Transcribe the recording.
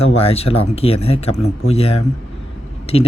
ถวายฉลองเกียรติให้กับหลวงปู่แย้ม ที่